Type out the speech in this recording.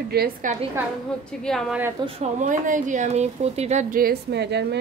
Dress কাটি, কারণ হচ্ছে কি আমার এত সময় নাই যে আমি প্রতিটা ড্রেস মেজারমেন্ট।